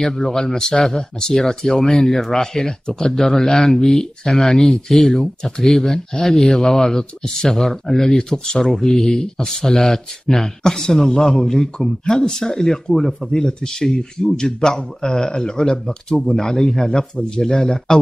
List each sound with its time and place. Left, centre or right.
0.0 s speech: centre